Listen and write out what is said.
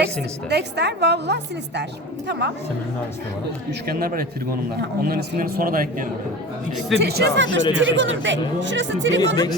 Sinister. Dexter, valvula sinister. Tamam. Semilunaris de var. Üçgenler var ya, trigonumlar. Onların isimlerini sonradan ekleyelim. İkisi de Şurası dur, trigonum de. Şurası trigonum.